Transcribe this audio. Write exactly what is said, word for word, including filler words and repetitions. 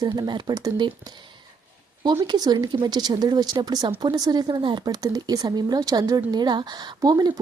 గ్రహణం ఏర్పడుతుంది. భూమికి సూర్యునికి మధ్య చంద్రుడు వచ్చినప్పుడు సంపూర్ణ సూర్యగ్రహణం ఏర్పడుతుంది. ఈ సమయంలో చంద్రుడి నీడ భూమిని.